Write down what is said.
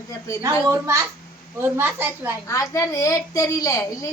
நான் ஒரு மாசம் ஆச்சு வாங்கி. அதான் ரேட் தெரியல. இல்லை.